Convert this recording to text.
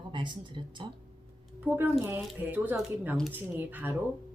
말씀드렸죠. 포병의 대조적인 명칭이 바로